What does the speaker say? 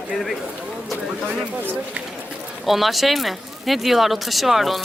Onlar şey mi? Ne diyorlar, o taşı vardı onun.